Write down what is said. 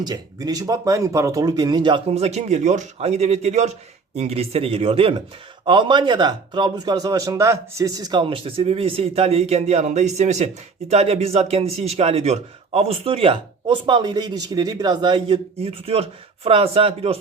Güneşi batmayan imparatorluk denilince aklımıza kim geliyor? Hangi devlet geliyor? İngiltere geliyor, değil mi? Almanya'da Trablusgarp Savaşı'nda sessiz kalmıştı. Sebebi ise İtalya'yı kendi yanında istemesi. İtalya bizzat kendisi işgal ediyor. Avusturya Osmanlı ile ilişkileri biraz daha iyi tutuyor. Fransa biliyorsunuz.